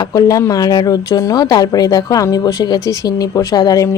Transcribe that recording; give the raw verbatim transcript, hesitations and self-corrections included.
করলাম মার আর ওর জন্য। তারপরে দেখো আমি বসে গেছি সিন্নি প্রসাদ আর এমনি।